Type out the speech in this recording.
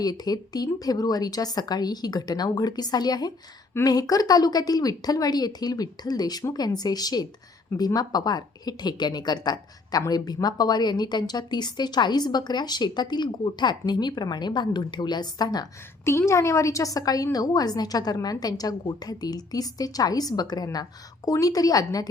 येथे 3 फेब्रुवारीच्या सकाळी ही घटना उघडकीस आली आहे. मेहकर तालुक्यातील विठ्ठलवाडी येथील विठ्ठल देशमुख यांचे शेत भीमा पवार हे ठेक्याने करतात. त्यामुळे भीमा पवार यांनी त्यांच्या 30 ते 40 बकऱ्या शेतातील गोठ्यात नेहमीप्रमाणे बांधून ठेवल्या असताना 3 जानेवारीच्या सकाळी 9 वाजण्याच्या दरम्यान त्यांच्या गोठ्यातील 30 ते 40 बकऱ्यांना कोणीतरी अज्ञात.